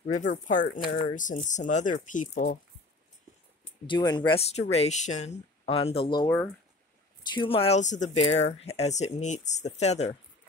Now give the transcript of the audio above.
River Partners and some other people doing restoration on the lower 2 miles of the Bear as it meets the Feather.